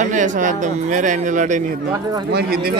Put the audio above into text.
यसमा त मेरो एङ्गलबाटै नि खिच्नु, म खिच्दिनँ।